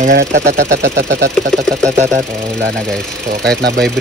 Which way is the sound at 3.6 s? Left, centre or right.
Right.